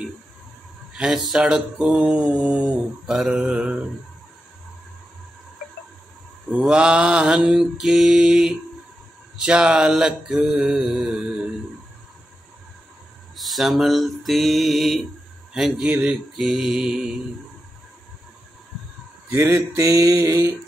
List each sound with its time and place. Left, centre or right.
0.9 s mantra: centre
6.6 s mantra: centre
13.4 s mantra: centre
19.3 s mantra: right